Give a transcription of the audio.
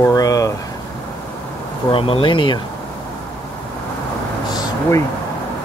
For a millennia. Sweet.